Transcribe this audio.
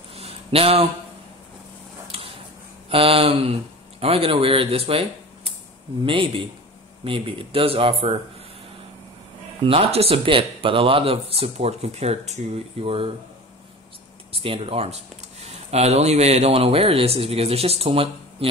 Now, am I gonna wear it this way? Maybe. Maybe. It does offer not just a bit, but a lot of support compared to your standard arms. The only way I don't want to wear this is because there's just too much,